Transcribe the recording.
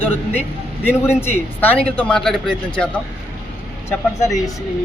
జరుగుతుంది. దీని గురించి స్థానికులతో మాట్లాడే ప్రయత్నం చేద్దాం. చెప్పండి సార్, ఈ